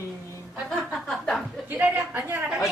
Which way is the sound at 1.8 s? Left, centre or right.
Right.